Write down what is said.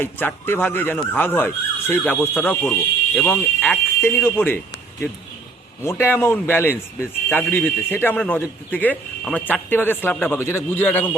চারটে ভাগে যেন ভাগ হয় সেই ব্যবস্থাটাও করব। এবং এক শ্রেণীর ওপরে যে মোটা অ্যামাউন্ট ব্যালেন্স চাকরি ভিত্তিতে, সেটা আমরা নজর থেকে আমরা চারটে ভাগে স্ল্যাবটা ভাগ, যেটা গুজরাট এখন।